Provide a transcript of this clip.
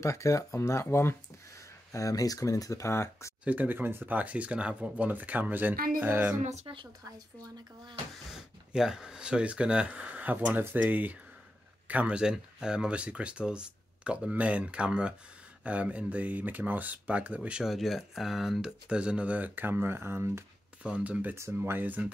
Becca on that one. He's coming into the park. So he's going to be coming into the park. So he's going to have one of the cameras in. And there's also my special toys for when I go out. Yeah, so he's going to have one of the cameras in. Obviously, Crystal's got the main camera in the Mickey Mouse bag that we showed you, and there's another camera and phones and bits and wires and